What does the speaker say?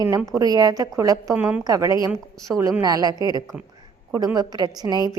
இனம் புரியாத குழப்பமும் கவலையும் சூழும் நாளாக இருக்கும். குடும்ப பிரச்சனை,